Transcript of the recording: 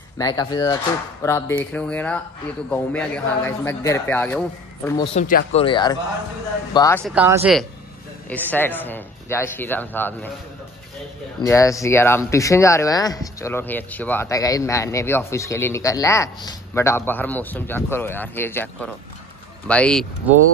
मैं काफ़ी ज़्यादा अच्छा हूँ। और आप देख रहे होंगे ना, ये तो गाँव में आ गया। हाँ गाइस, मैं घर पे आ गया हूँ और मौसम चेक करो यार। बाहर से कहाँ से? इस साइड से। जय श्री राम साथ में। जय श्री राम। ट्यूशन जा रहे हो हैं? चलो ठीक, अच्छी बात है गाइस, मैंने भी ऑफिस के लिए निकलना है। बट आप बाहर मौसम चेक करो यार, ये चेक करो भाई। वो।